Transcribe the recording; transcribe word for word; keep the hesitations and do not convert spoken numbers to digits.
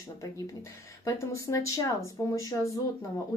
Погибнет. Поэтому сначала с помощью азотного.